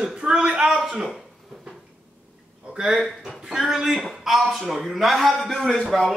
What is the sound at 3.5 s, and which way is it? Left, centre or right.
A man's voice, centre.